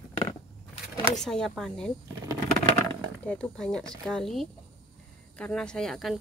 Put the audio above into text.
Ini saya panen, dia itu banyak sekali karena saya akan